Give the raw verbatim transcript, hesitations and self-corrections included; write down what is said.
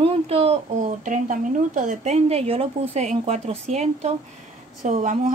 Minutos o treinta minutos, depende. Yo lo puse en cuatrocientos. So vamos.